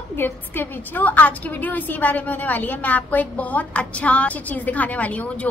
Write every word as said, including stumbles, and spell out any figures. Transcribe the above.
Gifts के पीछे। तो आज की वीडियो इसी बारे में होने वाली है। मैं आपको एक बहुत अच्छा अच्छी चीज दिखाने वाली हूँ जो।